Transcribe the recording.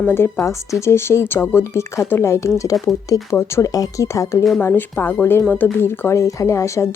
আমাদের পার্ক স্ট্রিটের সেই জগৎ বিখ্যাত লাইটিং, যেটা প্রত্যেক বছর একই থাকলেও মানুষ পাগলের মতো ভিড় করে এখানে আসার।